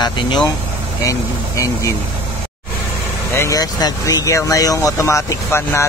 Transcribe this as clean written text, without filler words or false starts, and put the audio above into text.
Natin yung engine. Ayan guys, nag-trigger na yung automatic fan natin.